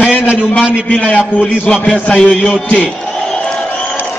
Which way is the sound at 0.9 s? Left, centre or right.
Left.